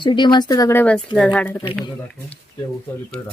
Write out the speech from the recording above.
शिडी मस्त दगडे बसला झाडाखाली. ते.